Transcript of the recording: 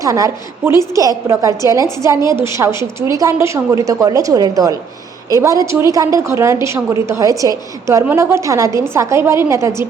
থানার পুলিশকে এক প্রকার চ্যালেঞ্জ জানিয়ে দুঃসাহসিক চুরিকাণ্ড সংঘটিত করল চোরের দল। এবারে চুরিকাণ্ডের ঘটনাটি সংঘটিত হয়েছে ধর্মনগর থানাধীন সাকাইবাড়ির নেতাজি।